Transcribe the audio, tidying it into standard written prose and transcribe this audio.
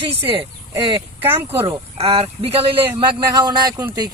হইছে, কাম করো, আর বিকাল হইলে মাগনা খাও না কোন থেকে।